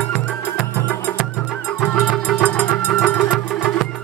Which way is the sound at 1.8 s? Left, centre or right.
Centre.